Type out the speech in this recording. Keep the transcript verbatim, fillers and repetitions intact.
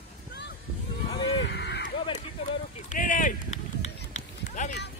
David, zober, chyť to do ruky, strieľaj! David!